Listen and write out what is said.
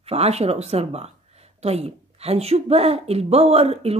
في 10 أس 4. طيب هنشوف بقى ال power.